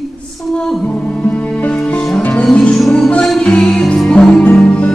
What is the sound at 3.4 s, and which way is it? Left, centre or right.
Music, left.